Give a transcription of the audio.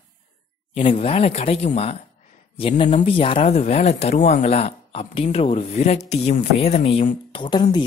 எனக்கு வேலை கிடைக்குமா, என்னை நம்பி யாராவது வேலை தருவாங்களா அப்படின்ற ஒரு விரக்தியும் வேதனையும் தொடர்ந்து.